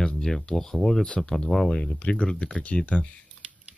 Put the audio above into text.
Где плохо ловится, подвалы или пригороды какие-то.